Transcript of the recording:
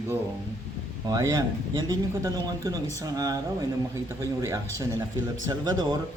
Digong. O ayan, yan din yung katanungan ko nung isang araw ay nung makita ko yung reaction na Phillip Salvador.